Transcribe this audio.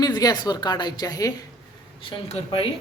मीच गॅसवर काढायची आहे शंकरपाळी.